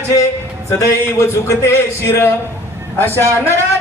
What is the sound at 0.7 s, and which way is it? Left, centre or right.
Music, left.